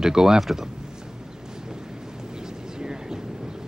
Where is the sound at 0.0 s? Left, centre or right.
Centre.